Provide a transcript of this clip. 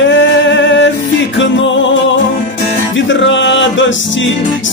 Вікно від радості.